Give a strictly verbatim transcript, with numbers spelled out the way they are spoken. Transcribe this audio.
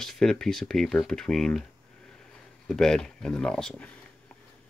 Just fit a piece of paper between the bed and the nozzle.